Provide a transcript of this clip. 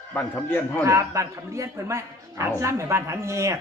บ้านคำเลียนเฮาเนี่ย ครับ บ้านคำเลียนเพิ่นมาหัดลำให้บ้านหานแฮด